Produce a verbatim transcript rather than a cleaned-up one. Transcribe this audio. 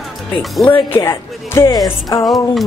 Wait, look at this. Oh.